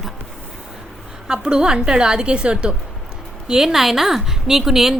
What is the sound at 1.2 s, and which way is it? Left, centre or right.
A woman's voice, centre.